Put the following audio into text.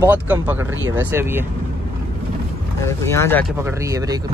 बहुत कम पकड़ रही है वैसे अभी ये, देखो यहाँ जाके पकड़ रही है ब्रेक।